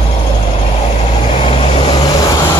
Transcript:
(no speech)